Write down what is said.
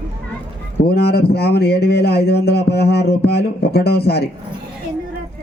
కూనారపు శ్రావణ్ 7,516 రూపాయలు ఒకటోసారి.